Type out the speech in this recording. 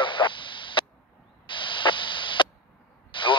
Zulu.